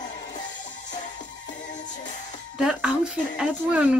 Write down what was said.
That outfit, Edwin.